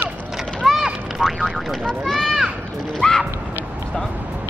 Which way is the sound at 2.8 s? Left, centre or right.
Centre.